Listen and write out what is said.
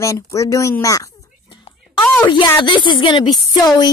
We're doing math. Oh yeah, this is gonna be so